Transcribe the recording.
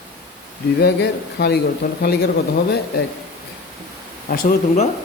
দুই ভাগের খালি ঘর, তাহলে খালি ঘর কত হবে? 1। আশা করি তোমরা।